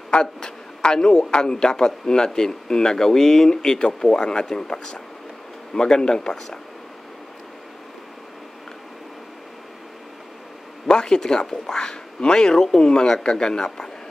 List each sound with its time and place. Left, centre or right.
0.1 s a man's voice: left
10.9 s a man's voice: left